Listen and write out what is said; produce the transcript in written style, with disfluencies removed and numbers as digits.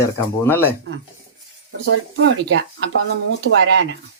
ചേർക്കാൻ പോകുന്നല്ലേ? ഒരു സ്വല്പം ഒഴിക്കാം, അപ്പൊ ഒന്ന് മൂത്ത് വരാനാ.